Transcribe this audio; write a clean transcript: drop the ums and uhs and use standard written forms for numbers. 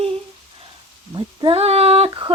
Ми так.